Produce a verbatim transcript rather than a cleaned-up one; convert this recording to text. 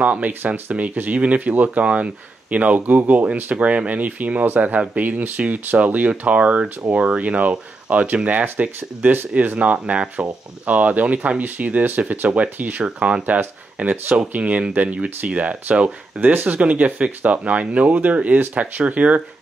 Not make sense to me, because even if you look on, you know, Google, Instagram, any females that have bathing suits, uh, leotards, or, you know, uh, gymnastics, this is not natural. Uh, the only time you see this, if it's a wet t-shirt contest and it's soaking in, then you would see that. So this is gonna get fixed up. Now, I know there is texture here.